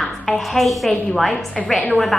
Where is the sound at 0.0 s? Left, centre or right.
Centre.